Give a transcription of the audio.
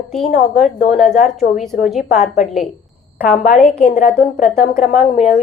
3 August 2024 रोजी पार पडले. खांबाळे केंद्रातून प्रथम क्रमांक मिळविला.